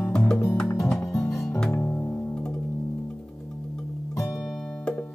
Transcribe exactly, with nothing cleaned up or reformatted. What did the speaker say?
(no speech)